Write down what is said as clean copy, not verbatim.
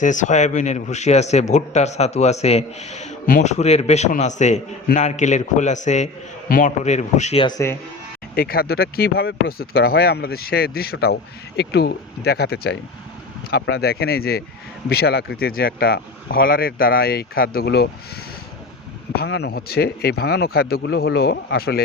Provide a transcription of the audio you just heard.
সয়াবিনের ভুসি আছে, ভুট্টার ছাতু আছে, মসুরের বেসন আছে, নারকেলের খোল আছে, মটরের ভুসি আছে। এই খাদ্যটা কিভাবে প্রস্তুত করা হয় আমাদের সে দৃশ্যটাও একটু দেখাতে চাই। আপনারা দেখেন এই যে বিশাল আকৃতির যে একটা হলারের দ্বারা এই খাদ্যগুলো ভাঙানো হচ্ছে। এই ভাঙানো খাদ্যগুলো হলো আসলে।